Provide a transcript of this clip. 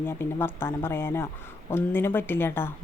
കഴിഞ്ഞാൽ പിന്നെ വർത്തമാനം പറയാനോ ഒന്നിനും പറ്റില്ല കേട്ടോ.